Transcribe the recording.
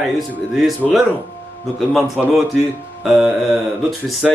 يوسف إدريس وغيرهم، المنفلوطي، لطفي السيد.